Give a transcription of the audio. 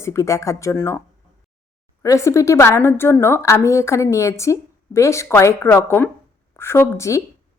Recipe দেখার জন্য। রেসিপিটি বানানোর জন্য আমি এখানে নিয়েছি বেশ কয়েক রকম সবজি।